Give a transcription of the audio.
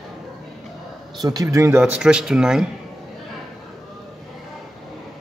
So keep doing that. Stretch to 9.